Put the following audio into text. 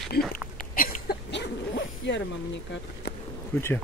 Iar m-am înecat. Cu ce?